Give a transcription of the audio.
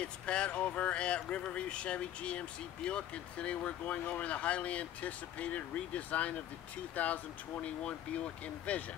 It's Pat over at Riverview Chevy GMC Buick, and today we're going over the highly anticipated redesign of the 2021 Buick Envision.